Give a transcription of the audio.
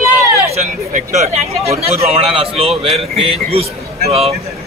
Opposition factor भरपूर प्रमाणान आसलो, वेर they use.